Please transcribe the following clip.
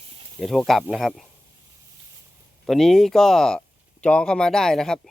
เดี๋ยวโทรกลับนะครับ ตัวนี้ก็จองเข้ามาได้นะครับ